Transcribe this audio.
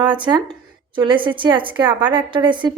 আছেন। চলে এসেছি আজকে আবার একটা রেসিপি।